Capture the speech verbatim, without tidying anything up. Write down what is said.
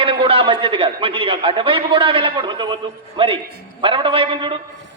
కూడా మంచిది కాదు. మంచిది కాదు. అటువైపు కూడా వెళ్ళకూడదు. వద్దు వద్దు. మరి పరమటి వైపు చూడు.